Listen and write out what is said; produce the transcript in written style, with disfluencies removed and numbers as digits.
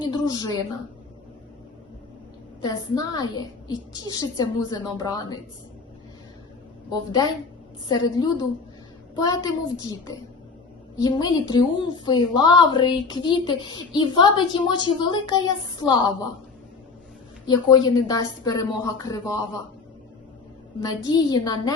Дружина. Те знає і тішиться музин обранець, бо вдень серед люду поети, мов діти, їм милі тріумфи, й лаври, і квіти, і вабить їм очі великая слава, якої не дасть перемога кривава. В надії на